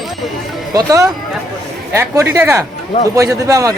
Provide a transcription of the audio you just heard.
কত? 1 কোটি টাকা। দু পয়সা দেবে আমাকে।